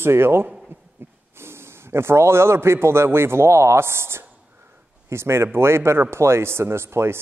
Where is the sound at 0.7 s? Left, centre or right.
Right.